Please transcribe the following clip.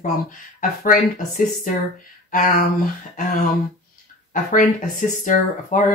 From a friend, a sister, a friend, a sister, a foreign.